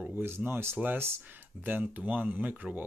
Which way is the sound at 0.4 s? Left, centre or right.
Right.